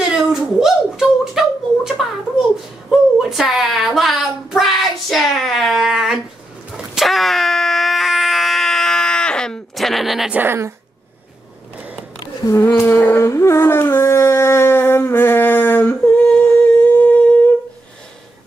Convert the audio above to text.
It's celebration time! 10 10 10.